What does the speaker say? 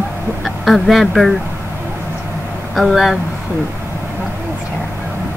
November 11th. It's terrible.